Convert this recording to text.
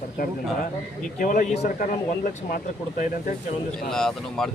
ಸರ್ಕಾರದಿಂದ. ಈ ಕೇವಲ ಈ ಸರ್ಕಾರ ನಮ್ಗೆ 1 ಲಕ್ಷ ಮಾತ್ರ ಕೊಡ್ತಾ ಇದೆ ಅಂತ ಹೇಳಿ ಕೆಲವೊಂದಿಷ್ಟು. ಎಲ್ಲ ಅದನ್ನು.